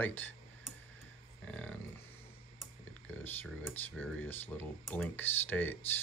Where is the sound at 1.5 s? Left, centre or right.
Centre.